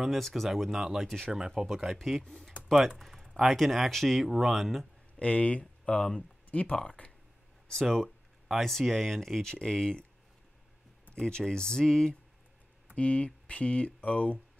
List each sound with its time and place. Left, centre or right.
0.2 s speech: centre
1.0 s speech: centre
1.5 s speech: centre
2.0 s speech: centre
2.7 s speech: centre
4.3 s speech: centre
5.2 s speech: left
8.6 s speech: centre
9.5 s speech: centre
11.1 s speech: centre
12.9 s speech: left